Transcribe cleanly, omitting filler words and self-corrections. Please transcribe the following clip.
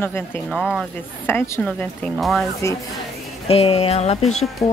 99, 7,99. Lápis de cor.